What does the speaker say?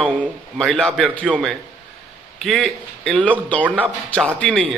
हूँ महिला अभ्यर्थियों में कि इन लोग दौड़ना चाहती नहीं है।